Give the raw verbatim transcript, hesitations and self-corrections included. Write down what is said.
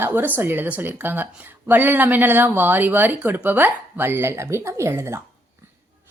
ஒரு சொல் எழுத சொல்லியிருக்காங்க. வள்ளல் நம்ம என்ன எழுதலாம்? வாரி வாரி கொடுப்பவர் வள்ளல் அப்படின்னு நம்ம எழுதலாம்.